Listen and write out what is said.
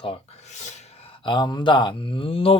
Так. Да.